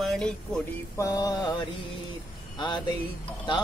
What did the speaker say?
மணி கொடி பாரீர் அதை.